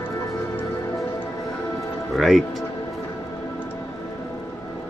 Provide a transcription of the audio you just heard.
Right.